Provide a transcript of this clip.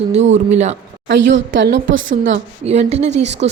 ఊర్మిళ. అయ్యో తలనొప్పి వస్తుందా, వెంటనే.